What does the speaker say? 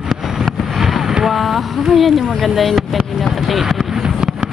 Wow, ayan yung maganda yun kanina patingi-tingi.